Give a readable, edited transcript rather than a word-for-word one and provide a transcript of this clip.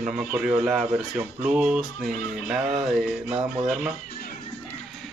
No me corrió la versión Plus ni nada de nada moderno.